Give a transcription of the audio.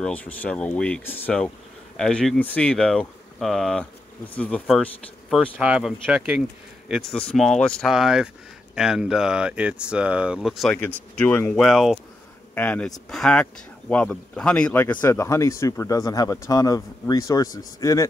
Drills for several weeks. So as you can see though, this is the first hive I'm checking. It's the smallest hive, and it's looks like it's doing well, and it's packed. While the honey, like I said, the honey super doesn't have a ton of resources in it.